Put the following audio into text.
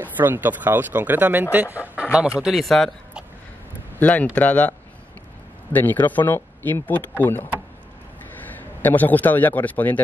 Front of house. Concretamente vamos a utilizar la entrada de micrófono input 1. Hemos ajustado ya correspondientemente.